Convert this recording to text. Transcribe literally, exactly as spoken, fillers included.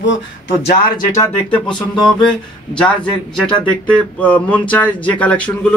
তো যার যেটা দেখতে পছন্দ হবে, যার যেটা দেখতে মন চায়, যে কালেকশনগুলো।